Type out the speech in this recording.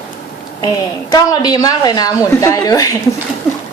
เอ้ยกล้องเราดีมากเลยนะ หมุนได้ด้วย